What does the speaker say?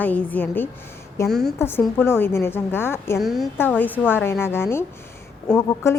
Easy అండి. ఎంత సింపులో ఇది నిజంగా. ఎంత వయసు వారైనా కానీ ఒక్కొక్కరు.